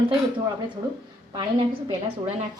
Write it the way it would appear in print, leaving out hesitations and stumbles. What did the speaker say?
થઈ ગયું, થોડું આપણે થોડું પાણી નાખીશું. પહેલાં સોડા નાખી.